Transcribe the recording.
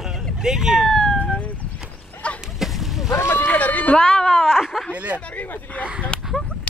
देखिए। वाह वाह वाह।